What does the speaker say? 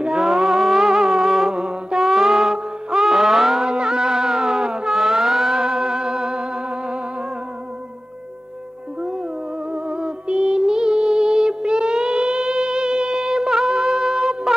ৰক্ত অনাথা। গোপিনী প্ৰেম।